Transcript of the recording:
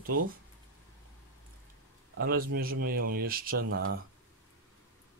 Ale zmierzymy ją jeszcze na